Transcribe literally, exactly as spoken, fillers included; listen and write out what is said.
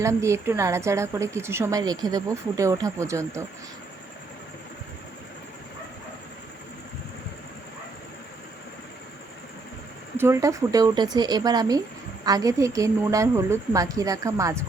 দিয়ে একটু নাড়াচাড়া করে কিছু সময় রেখে দেবো ফুটে ওঠা পর্যন্ত। ঝোলটা ফুটে উঠেছে। এবার আমি আগে থেকে নুন আর হলুদ মাখিয়ে রাখা মাছ।